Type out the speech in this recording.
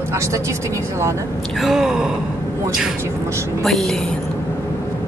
А штатив ты не взяла, да? Мой штатив в машине. Блин.